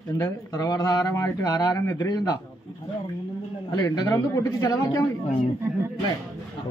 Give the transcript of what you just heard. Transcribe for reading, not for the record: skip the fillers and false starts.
ഉണ്ട് തറവാട് ആരാരും നിദ്രയിലുണ്ടാ? അല്ല, ഉണ്ടെങ്കിലും ഒന്ന് പൊട്ടിച്ച് ചെലവാക്കിയാൽ മതി അല്ലേ?